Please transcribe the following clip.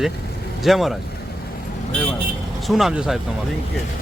જય મહારાજ. શું નામ છે સાહેબ તમારું? રિંકેશ.